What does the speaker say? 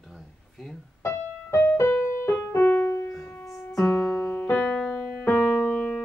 3, 4. 1, 2.